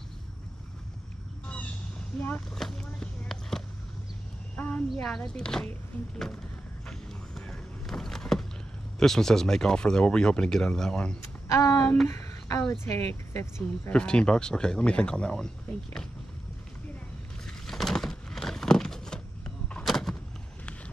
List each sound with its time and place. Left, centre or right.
2.1 s speech: centre
2.5 s a sound: centre
4.6 s a sound: centre
4.8 s speech: centre
6.9 s vehicle: centre
9.0 s speech: centre
11.5 s speech: left
12.1 s speech: left
13.8 s speech: centre
17.5 s a sound: centre